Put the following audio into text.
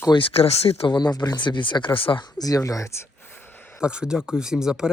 Якоїсь краси, то вона, в принципі, ця краса з'являється. Так що дякую всім за перегляд.